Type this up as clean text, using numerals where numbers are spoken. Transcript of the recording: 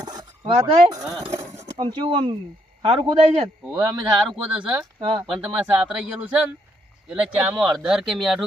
વાત હે. હા. આમ ચેવું, આમ સારું ખોદાય છે ને? હવે અમે સારું ખોદે છે. હા. પણ તમારે સાતરાઈ ગયેલું છે ને, એટલે ચામાં હળદર કે મીઠું.